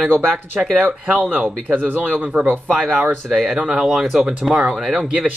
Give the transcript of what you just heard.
I go back to check it out? Hell no, because it was only open for about 5 hours today. I don't know how long it's open tomorrow, and I don't give a